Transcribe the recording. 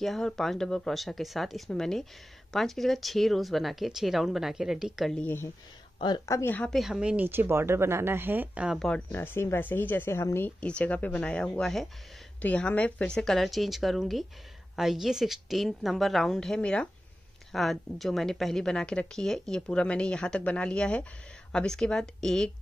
किया है और 5 डबल क्रोशा के साथ इसमें मैंने 5 की जगह 6 रोज़ बना के 6 राउंड बना के रेडी कर लिए हैं। और अब यहाँ पे हमें नीचे बॉर्डर बनाना है, बॉर्डर सेम वैसे ही जैसे हमने इस जगह पे बनाया हुआ है। तो यहाँ मैं फिर से कलर चेंज करूँगी। ये 16th number round है मेरा, जो मैंने पहले बना के रखी है, ये पूरा मैंने यहाँ तक बना लिया है। अब इसके बाद 1